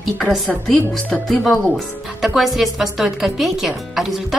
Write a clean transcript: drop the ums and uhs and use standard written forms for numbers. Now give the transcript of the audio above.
и красоты, густоты волос. Такое средство стоит копейки, а результат